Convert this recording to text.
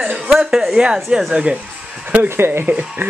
Flip it. Yes, yes, okay. Okay.